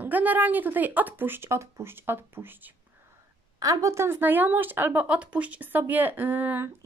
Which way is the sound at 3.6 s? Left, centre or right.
Right.